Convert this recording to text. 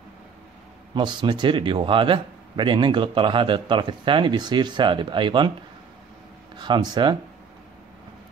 نص متر اللي هو هذا، بعدين ننقل الطرف هذا الطرف الثاني بيصير سالب أيضا 5.